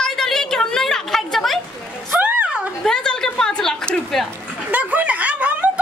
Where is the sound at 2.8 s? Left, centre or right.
Centre.